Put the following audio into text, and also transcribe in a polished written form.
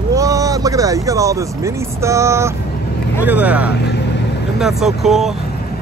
What? Look at that. You got all this mini stuff. Look at that. Isn't that so cool?